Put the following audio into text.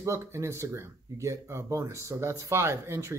Facebook and Instagram. You get a bonus. So that's 5 entries.